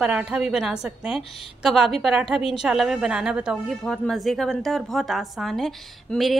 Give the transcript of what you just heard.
पराठा भी बना सकते हैं। कबाबी पराठा भी इंशाल्लाह मैं बनाना बताऊंगी, बहुत मज़े का बनता है और बहुत आसान है। मेरे।